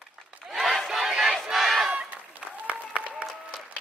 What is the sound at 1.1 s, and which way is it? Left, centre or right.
Battle cry, centre.